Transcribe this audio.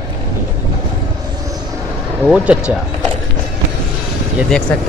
ओ चचा, ये देख सकते।